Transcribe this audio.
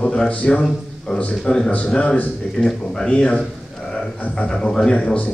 Otra acción con los sectores nacionales, pequeñas compañías, hasta compañías, digamos,